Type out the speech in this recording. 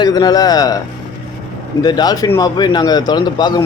இருக்கிறதுனால இந்த டால்ஃபின் மாப்பை நாங்கள் தொடர்ந்து பார்க்க.